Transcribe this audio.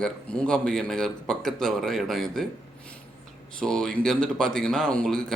மூகாம்பிகை நகருக்கு பக்கத்தில் வர இடம் இது. ஸோ இங்கே இருந்துட்டு பார்த்தீங்கன்னா உங்களுக்கு.